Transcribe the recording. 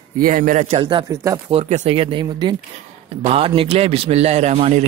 ये है मेरा चलता फिरता 4K Syed Naeemuddin. बाहर निकले, बिस्मिल्लाहिर्रहमानिर्रहीम।